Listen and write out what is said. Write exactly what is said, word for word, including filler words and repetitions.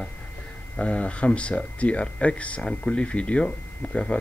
خمسة TRX عن كل فيديو مكافأة.